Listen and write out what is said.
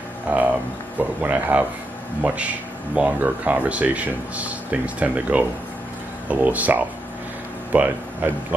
But when I have much longer conversations, things tend to go a little south. But I'd